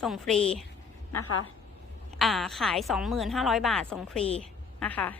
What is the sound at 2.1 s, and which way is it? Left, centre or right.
A woman's voice, centre.